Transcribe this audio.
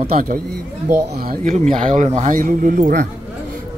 Ta cho ít bộ à, ít lúc mẹ rồi nó hay ít lúc lúc lúc nè.